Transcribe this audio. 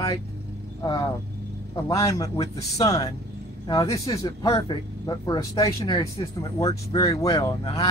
Right alignment with the sun. Now this isn't perfect, but for a stationary system it works very well. And the